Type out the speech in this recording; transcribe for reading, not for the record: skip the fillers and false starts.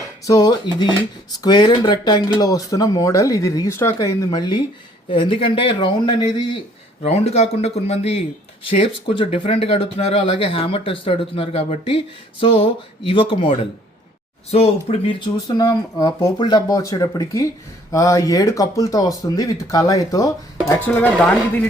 So ఇది square and రెక్టాంగిల్లో వస్తున్న model. ఇది రీస్టాక్ అయింది మళ్ళీ, ఎందుకంటే రౌండ్ అనేది రౌండ్ కాకుండా కొంతమంది షేప్స్ కొంచెం డిఫరెంట్గా అడుగుతున్నారు, అలాగే హ్యామర్ టెస్ట్ అడుగుతున్నారు కాబట్టి. So ఇవొక model. సో ఇప్పుడు మీరు చూస్తున్న పోపుల డబ్బా వచ్చేటప్పటికి 7 కప్పులతో వస్తుంది విత్ కళాయితో. యాక్చువల్గా దానికి దీని